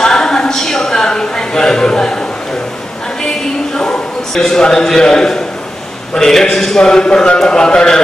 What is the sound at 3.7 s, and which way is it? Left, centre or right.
A man's voice, centre.